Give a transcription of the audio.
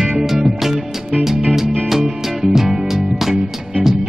(no speech)